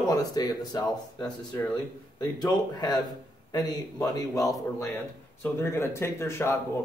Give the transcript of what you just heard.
Want to stay in the South necessarily. They don't have any money, wealth, or land, so they're going to take their shot going.